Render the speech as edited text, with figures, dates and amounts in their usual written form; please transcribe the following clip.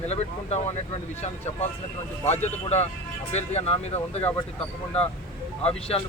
నిలబెట్టుకుంటాం అనేటువంటి విషయాన్ని చెప్పాల్సినటువంటి బాధ్యత కూడా అభ్యర్థిగా నా మీద ఉంది కాబట్టి తప్పకుండా ఆ విషయాన్ని.